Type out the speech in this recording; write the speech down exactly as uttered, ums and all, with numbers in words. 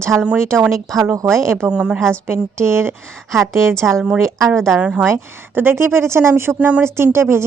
ঝালমুড়িটা অনেক ভালো হয় এবং আমার হাজব্যান্ডের হাতে ঝালমুড়ি আরও দারুণ হয়। তো দেখতেই পেরেছেন আমি শুকনা মরিচ তিনটা ভেজে।